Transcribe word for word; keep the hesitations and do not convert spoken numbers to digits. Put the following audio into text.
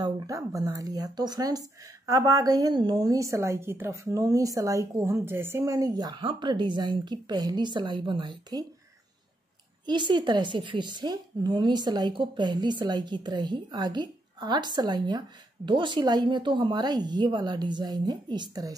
उल्टा बना लिया। तो फ्रेंड्स अब आ गए हैं नौवीं सिलाई की तरफ। नौवीं सिलाई को हम जैसे मैंने यहाँ पर डिज़ाइन की पहली सिलाई बनाई थी, इसी तरह से फिर से नौवीं सिलाई को पहली सिलाई की तरह ही आगे आठ सिलाइयाँ, दो सिलाई में तो हमारा ये वाला डिज़ाइन है इस तरह।